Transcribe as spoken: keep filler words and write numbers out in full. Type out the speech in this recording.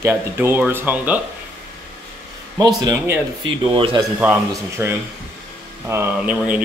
Got the doors hung up. Most of them. We had a few doors, had some problems with some trim. Um, then we're gonna do